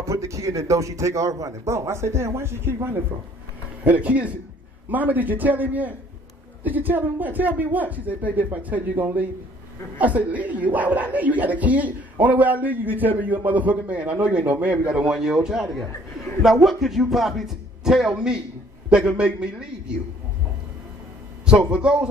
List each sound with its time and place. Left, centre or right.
0.0 s a man's voice: right
1.7 s speech: right
3.8 s a man's voice: right
21.5 s a man's voice: centre